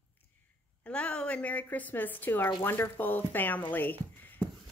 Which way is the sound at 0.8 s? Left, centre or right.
Centre.